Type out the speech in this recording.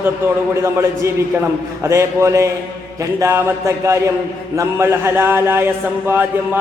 കൂടി നമ്മൾ ജീവിക്കണം. അതേപോലെ രണ്ടാമത്തെ കാര്യം, നമ്മൾ ഹലാലായ സമ്പാദ്യം.